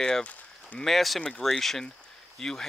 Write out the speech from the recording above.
Have mass immigration. You